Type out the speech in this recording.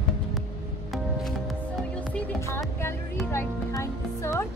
So you see the art gallery right behind the church.